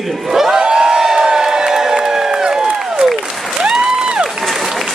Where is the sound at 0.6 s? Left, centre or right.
Right.